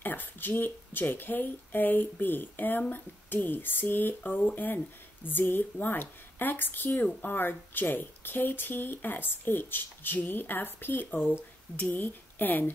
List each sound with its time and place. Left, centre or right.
0.0 s speech: left